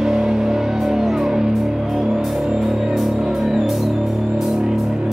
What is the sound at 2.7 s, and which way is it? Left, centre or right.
Music, centre.